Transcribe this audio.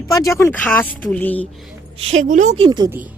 এরপর যখন ঘাস তুলি সেগুলোও কিন্তু দিই।